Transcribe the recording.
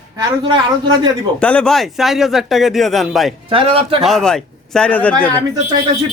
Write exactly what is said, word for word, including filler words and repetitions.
আরো জোড়া, আরো জোড়া দিয়ে দিব। তাহলে ভাই চার হাজার টাকা দিয়ে দেন ভাই। চার হাজার টাকা। হ্যাঁ ভাই, চার হাজার দিয়ে দেন। ভাই, আমি তো চাইতেছি।